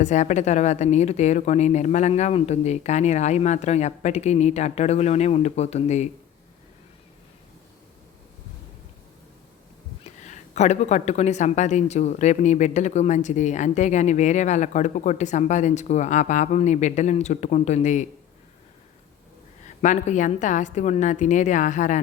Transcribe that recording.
సేపటి తరువాత నీరు తేరుకొని నిర్మలంగా ఉంటుంది. కానీ రాయి మాత్రం ఎప్పటికీ నీటి అట్టడుగులోనే ఉండిపోతుంది. కడుపు కట్టుకుని సంపాదించు, రేపు నీ బిడ్డలకు మంచిది. అంతేగాని వేరే వాళ్ళ కడుపు కొట్టి సంపాదించకు, ఆ పాపం నీ బిడ్డలను చుట్టుకుంటుంది. మనకు ఎంత ఆస్తి ఉన్నా తినేది ఆహారాన్ని.